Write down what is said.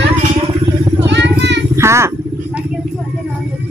Hả?